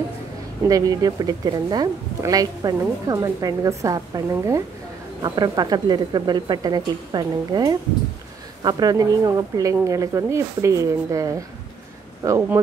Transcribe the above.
இந்த வீடியோ பிடித்திருந்தால் லைக் பண்ணுங்கள், கமெண்ட் பண்ணுங்கள், ஷேர் பண்ணுங்கள். அப்புறம் பக்கத்தில் இருக்கிற பெல் பட்டனை கிளிக் பண்ணுங்கள். அப்புறம் வந்து நீங்கள் உங்கள் பிள்ளைங்களுக்கு வந்து எப்படி இந்த.